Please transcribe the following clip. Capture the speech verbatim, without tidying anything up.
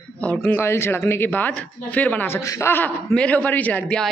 और गंगा जल छिड़कने के बाद फिर बना सकते। आहा, मेरे ऊपर भी छिड़क दिया।